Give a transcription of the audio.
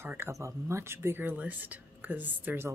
Part of a much bigger list because there's a